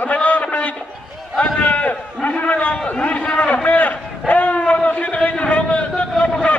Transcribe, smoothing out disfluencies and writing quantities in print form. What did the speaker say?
Van Aardebeek. En wie zien we dan? Wie zien we nog meer? Oh, en dan zit er eentje van de trappers.